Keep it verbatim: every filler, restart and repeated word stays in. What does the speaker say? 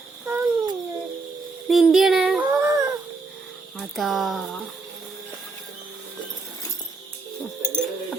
നിന്റെയാണ്. അതാ.